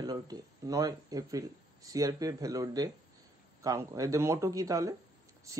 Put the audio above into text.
Valour Day 9 April CRPF Valour Day। কারণ এদের মোটো কি তাহলে?